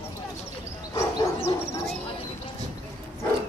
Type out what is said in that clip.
(no speech)